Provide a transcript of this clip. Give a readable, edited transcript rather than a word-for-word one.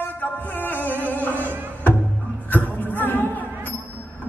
กับพี่ เขาอยู่สิ